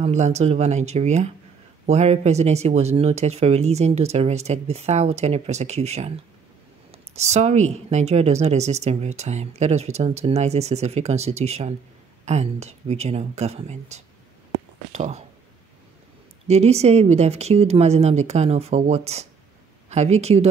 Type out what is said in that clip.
Farmlands all over Nigeria. Buhari presidency was noted for releasing those arrested without any prosecution. Sorry, Nigeria does not exist in real time. Let us return to 1963 constitution and regional government. Did you say we would have killed Mazi Nnamdi Kanu for what? Have you killed